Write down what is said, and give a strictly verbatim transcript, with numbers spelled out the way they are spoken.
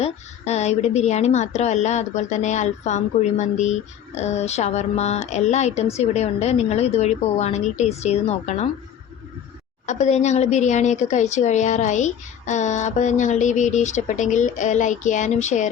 ഇവിടെ ബിരിയാണി മാത്രമല്ല, അതുപോലെ തന്നെ അൽഫാം, കുഴിമന്തി, ഷവർമ്മ, എല്ലാ ഐറ്റംസും ഇവിടെ ഉണ്ട്. നിങ്ങൾ ഇതുവഴി പോവുകയാണെങ്കിൽ ടേസ്റ്റ് ചെയ്ത് നോക്കണം. അപ്പോൾ ഇതേ ഞങ്ങൾ ബിരിയാണിയൊക്കെ കഴിച്ച് കഴിയാറായി. അപ്പോൾ ഞങ്ങളുടെ ഈ വീഡിയോ ഇഷ്ടപ്പെട്ടെങ്കിൽ ലൈക്ക് ചെയ്യാനും ഷെയർ.